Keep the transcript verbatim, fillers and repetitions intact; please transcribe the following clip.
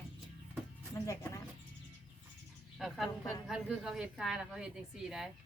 มันจากกันนะ อ่ะคันคันคันคือเขาเฮ็ดคายนะเขาเฮ็ดจังซี่ได้